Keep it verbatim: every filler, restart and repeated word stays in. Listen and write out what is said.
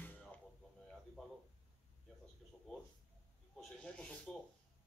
Από τον αντίπαλο και έφτασε και στο γκολ. είκοσι εννιά είκοσι οκτώ.